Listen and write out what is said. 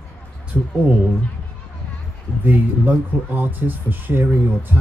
To all the local artists for sharing your talent.